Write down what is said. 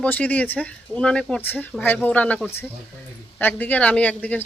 বসিয়ে দিয়েছে, উনানে করছে, ভাইয়ের বউ রান্না করছে একদিকে আর আমি একদিকে।